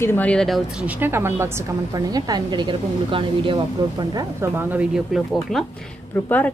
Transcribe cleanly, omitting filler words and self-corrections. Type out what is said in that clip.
இது மாதிரி ஏதாவது டவுட்ஸ் இருந்துச்சுன்னா கமெண்ட் பாக்ஸில் கமெண்ட் பண்ணுங்கள். டைம் கிடைக்கிறப்ப உங்களுக்கான வீடியோவை அப்லோட் பண்ணுறேன். ஸோ வாங்க வீடியோக்குள்ளே போகலாம். ப்ரிப்பேர்.